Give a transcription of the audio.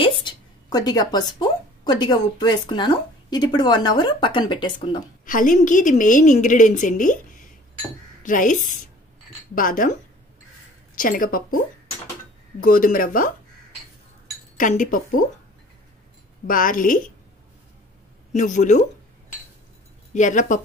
Paste, కొద్దిగా పసుపు, కొద్దిగా ఉప్పు వేసుకున్నాను. ఇది ఇప్పుడు 1 అవర్ పక్కన పెట్టేసుకుందాం. హలీంకి ఇది మెయిన్ ఇంగ్రీడియంట్స్ అండి. రైస్, బాదం, శనగపప్పు, గోధుమ రవ్వ, కందిపప్పు, బార్లీ, నువ్వులు, ఎర్రపప్పు.